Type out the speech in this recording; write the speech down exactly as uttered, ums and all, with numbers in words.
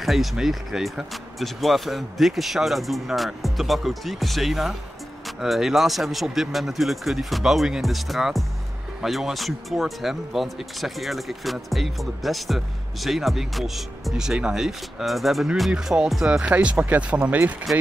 Gijs meegekregen. Dus ik wil even een dikke shout-out doen naar Tabakotiek, Zena. Uh, helaas hebben ze op dit moment natuurlijk die verbouwing in de straat. Maar jongens, support hem, want ik zeg je eerlijk, ik vind het een van de beste Zena winkels die Zena heeft. Uh, we hebben nu in ieder geval het uh, Gijspakket van hem meegekregen.